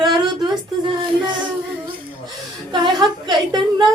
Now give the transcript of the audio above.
उद्ध्वस्त झाला. काय हक्क आहे त्यांना?